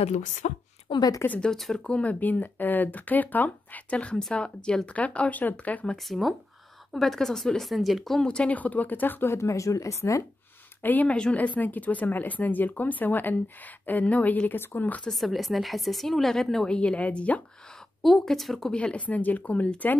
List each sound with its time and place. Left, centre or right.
1.4 s speech: centre
1.8 s speech: left
6.0 s a woman's voice: centre
8.3 s speech: left
9.3 s speech: left
10.8 s speech: left
14.6 s speech: left
15.0 s a woman's voice: centre
16.7 s speech: centre
18.0 s a woman's voice: centre
18.7 s speech: centre